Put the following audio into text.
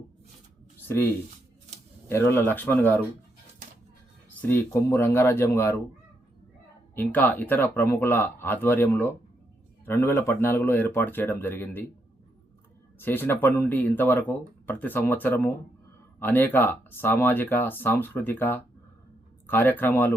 శ్రీ ఎర్రొల్ల లక్ష్మణ్ గారు, శ్రీ కొమ్ము రంగరాజ్యం గారు, ఇంకా ఇతర ప్రముఖుల ఆధ్వర్యంలో 2014లో ఏర్పాటు చేయడం జరిగింది. చేసినప్పటి నుండి ఇంతవరకు ప్రతి సంవత్సరము అనేక సామాజిక, సాంస్కృతిక కార్యక్రమాలు.